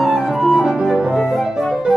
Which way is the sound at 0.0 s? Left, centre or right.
Centre.